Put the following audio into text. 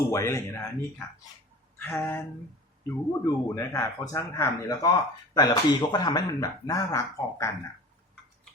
วยอะไรอย่างเงี้ยนะนี่ค่ะ แทน ดูดูนะคะเขาช่างทำเนี่ยแล้วก็แต่ละปีเขาก็ทำให้มันแบบน่ารักพอกันอ่ะ